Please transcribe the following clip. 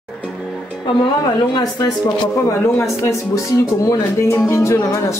Bamama balonga stress, bapapa balonga stress, bosili komona ndenge mbinzo na nga na.